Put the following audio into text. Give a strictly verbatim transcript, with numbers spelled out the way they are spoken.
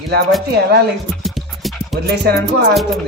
ఇలా బట్టి ఎలా లేదు, వదిలేసాననుకో ఆడుతుంది.